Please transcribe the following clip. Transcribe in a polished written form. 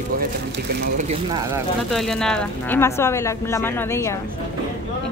Sentí que no dolió nada. No te dolió nada. Es más suave la mano de ella.